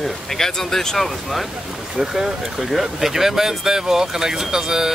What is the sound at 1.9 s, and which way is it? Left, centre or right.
Speech, centre.